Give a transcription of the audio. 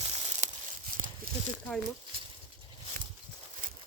Dikkat et, kayma.